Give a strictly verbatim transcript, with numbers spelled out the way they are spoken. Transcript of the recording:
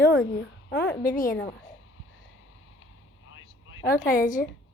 Oynuyor. Ama beni yenemez. Al kaleci.